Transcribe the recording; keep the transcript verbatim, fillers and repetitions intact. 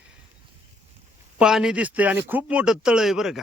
पाणी दिसतंय आणि खूप मोठं तळ आहे बरं का.